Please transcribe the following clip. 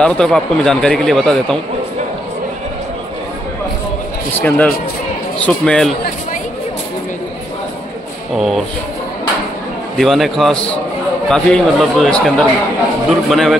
चारों तरफ आपको मैं जानकारी के लिए बता देता हूँ। इसके अंदर सुख महल और दीवाने खास, काफ़ी मतलब इसके अंदर दुर्ग बने हुए।